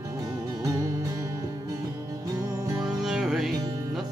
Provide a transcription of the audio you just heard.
And there ain't nothing.